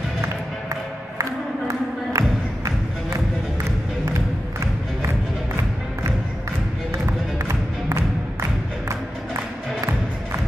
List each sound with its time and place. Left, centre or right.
1.7 s music: right
7.9 s music: right